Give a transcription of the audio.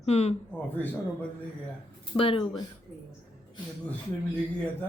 ઓફિસરો બદલી ગયા. એ મુસ્લિમ લીગી હતા.